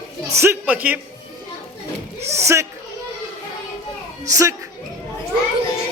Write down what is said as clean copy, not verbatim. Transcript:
Sık bakayım. Sık. Sık.